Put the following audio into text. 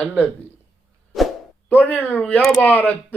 நல்லது. தொழில் வியாபாரத்தில்.